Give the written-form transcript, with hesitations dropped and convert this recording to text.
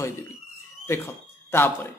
ଦେବି। ଦେଖ, ତାପରେ।